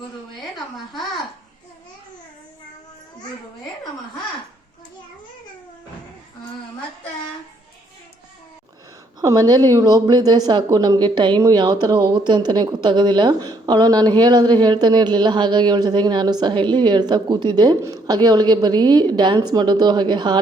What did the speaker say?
ಗುರುವೇ ನಮಃ, ಗುರುವೇ ನಮಃ. ಮತ್ತ ಮನೇಲಿ ಇವಳು ಒಬ್ಳಿದ್ರೆ ಸಾಕು, ನಮಗೆ ಟೈಮು ಯಾವ ಥರ ಹೋಗುತ್ತೆ ಅಂತಲೇ ಗೊತ್ತಾಗೋದಿಲ್ಲ. ಅವಳು ನಾನು ಹೇಳಂದರೆ ಹೇಳ್ತಾನೆ ಇರಲಿಲ್ಲ. ಹಾಗಾಗಿ ಅವಳ ಜೊತೆಗೆ ನಾನು ಸಹ ಇಲ್ಲಿ ಹೇಳ್ತಾ ಕೂತಿದ್ದೆ. ಹಾಗೆ ಅವಳಿಗೆ ಬರೀ ಡ್ಯಾನ್ಸ್ ಮಾಡೋದು, ಹಾಗೆ ಹಾಡು.